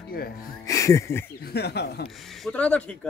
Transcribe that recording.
कुतरा तो ठीक।